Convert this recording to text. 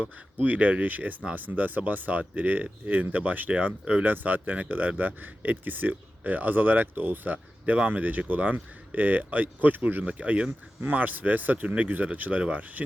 Bu ilerleyiş esnasında sabah saatlerinde başlayan öğlen saatlerine kadar da etkisi azalarak da olsa devam edecek olan Koç burcundaki ayın Mars ve Satürn'le güzel açıları var. Şimdi